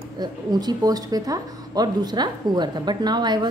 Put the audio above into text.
ऊंची पोस्ट पे था और दूसरा पुअर था। But now I was